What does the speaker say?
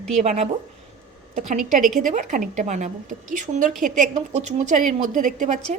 দিয়ে বানাবো। তো খানিকটা রেখে দেবো আর খানিকটা বানাবো। তো কি সুন্দর খেতে, একদম কচুমুচারির মধ্যে দেখতে পাচ্ছেন।